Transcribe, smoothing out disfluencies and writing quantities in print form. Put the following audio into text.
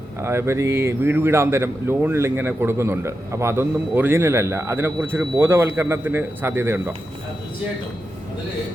ഇവർ ഈ വീട് വീടാന്തരം ലോണിലിങ്ങനെ കൊടുക്കുന്നുണ്ട്. അപ്പോൾ അതൊന്നും ഒറിജിനലല്ല. അതിനെക്കുറിച്ചൊരു ബോധവൽക്കരണത്തിന് സാധ്യതയുണ്ടോ? തീർച്ചയായിട്ടും. അതിൽ.